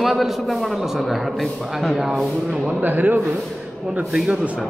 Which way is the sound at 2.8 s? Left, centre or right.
Right.